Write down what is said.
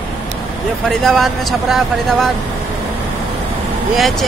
ये फरीदाबाद में छप रहा है, फरीदाबाद। ये है।